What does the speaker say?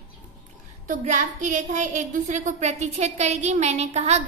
तो ग्राफ की रेखाएं एक दूसरे को प्रतिच्छेद करेगी। मैंने कहा।